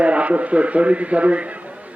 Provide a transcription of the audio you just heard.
আদর্শ সৈনিক হিসাবে।